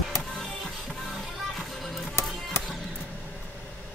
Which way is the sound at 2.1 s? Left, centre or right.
Left.